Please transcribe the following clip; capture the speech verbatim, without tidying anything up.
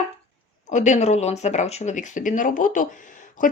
Один рулон забрав чоловік собі на роботу.